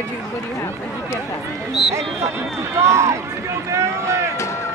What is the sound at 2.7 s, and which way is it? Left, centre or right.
Speech, right.